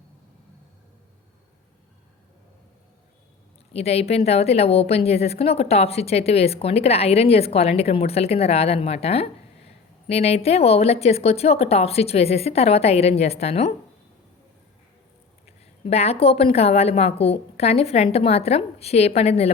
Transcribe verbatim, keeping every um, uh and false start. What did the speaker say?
ఇది అయిపోయిన తర్వాత ఇలా ఓపెన్ చేసేసుకుని ఒక టాప్ స్టిచ్ అయితే వేసుకోండి. ఇక్కడ ఐరన్ చేసుకోవాలండి, ఇక్కడ ముడతల కింద రాదనమాట. నేనైతే ఓవర్లాక్ చేసుకొచ్చి ఒక టాప్ స్టిచ్ వేసేసి తర్వాత ఐరన్ చేస్తాను. బ్యాక్ ఓపెన్ కావాలి మాకు, కానీ ఫ్రంట్ మాత్రం షేప్ అనేది నిలబ.